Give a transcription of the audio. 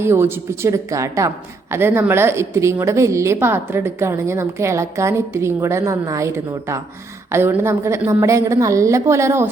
യോജിപ്പിച്ചെടുക്കുക കേട്ടോ. അത് നമ്മൾ ഇത്തിരിയും കൂടെ വലിയ പാത്രം എടുക്കുകയാണെങ്കിൽ നമുക്ക് ഇളക്കാൻ ഇത്തിരിയും കൂടെ നന്നായിരുന്നു കേട്ടോ. അതുകൊണ്ട് നമുക്ക് നമ്മുടെ അങ്ങോട്ട് നല്ല പോലെ.